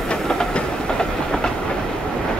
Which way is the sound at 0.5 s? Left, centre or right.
Left.